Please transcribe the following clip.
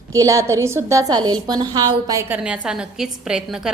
केला तरीसुद्धा चालेल, पण हा उपाय करण्याचा नक्कीच प्रयत्न करा.